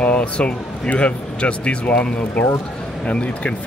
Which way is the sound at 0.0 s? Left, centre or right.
Left.